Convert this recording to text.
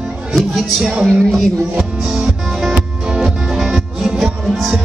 If you tell me once, you're gonna tell.